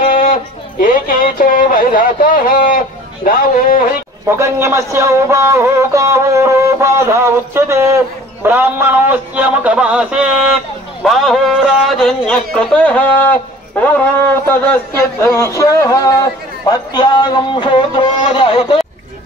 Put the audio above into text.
ఏకేచో వైదాతః గావో హి ముఖన్యమస్య ఉబాహో కావోరోపాధా ఉచ్యతే బ్రాహ్మణోస్య ముఖమాసీత్ బాహో రాజన్యకృతః ఊరు తదస్య దైశ్యః పత్యాగం శూద్రో జాయతే.